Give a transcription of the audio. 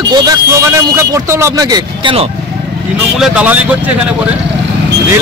Go back স্লোগানের মুখে পড়তে হলো আপনাকে কেন? তৃণমূলে দালালি করছে এখানে পরে।